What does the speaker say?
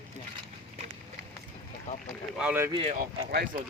เอาเลยพี่ออกไลฟ์สด